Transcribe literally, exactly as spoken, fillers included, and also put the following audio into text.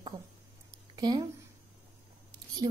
Okay. ಇಲ್ಲಿ.